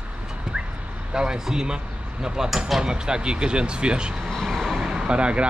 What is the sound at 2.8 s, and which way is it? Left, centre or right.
Speech, right.